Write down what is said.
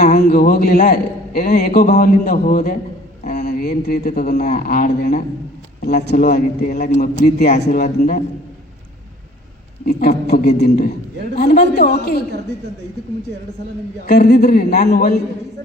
ಹಂಗೆ ಹೋಗಲಿಲ್ಲ, ಏನೋ ಏಕೋಭಾವದಿಂದ ಹೋದೆ. ನನಗೆ ಏನು ಪ್ರೀತಿ ಅದನ್ನು ಆಡ್ದೆ ಅಣ್ಣ. ಎಲ್ಲ ಚಲೋ ಆಗೈತಿ. ಎಲ್ಲ ನಿಮ್ಮ ಪ್ರೀತಿ ಆಶೀರ್ವಾದದಿಂದ ಈ ಕಪ್ಪು ಗೆದ್ದೀನಿ ರೀ. ಹನುಮಂತು, ಓಕೆ. ಕರೆದಿದ್ರಿ, ನಾನು ಒಲ್.